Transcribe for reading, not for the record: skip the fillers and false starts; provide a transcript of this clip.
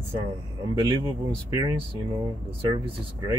It's an unbelievable experience, you know, the service is great.